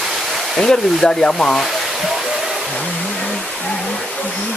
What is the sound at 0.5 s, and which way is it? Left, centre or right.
Speech, centre.